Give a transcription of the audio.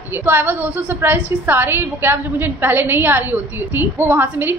है। तो I was also surprise कि सारे वोकैब जो मुझे पहले नहीं आ रही होती थी वो वहां से मेरी।